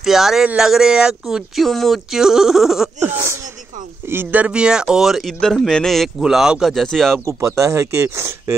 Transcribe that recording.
प्यारे लग रहे हैं कुचू मुचू। इधर भी हैं और इधर मैंने एक गुलाब का, जैसे आपको पता है कि।